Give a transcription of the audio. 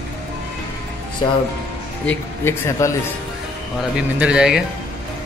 1:47 और अभी मंदिर जाएंगे।